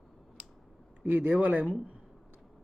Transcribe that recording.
ఈ దేవాలయము.